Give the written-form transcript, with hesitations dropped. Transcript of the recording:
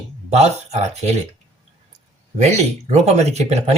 బాజ్ అలా చేయలేదు. వెళ్ళి రూపమతి చెప్పిన పని.